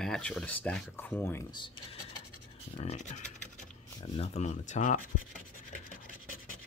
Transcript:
Match or the stack of coins. All right, got nothing on the top.